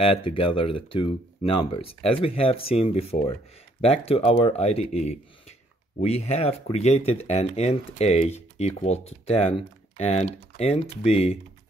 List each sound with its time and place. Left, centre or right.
0.0 s speech: left